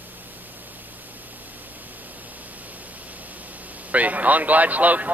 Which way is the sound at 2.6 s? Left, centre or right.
Right.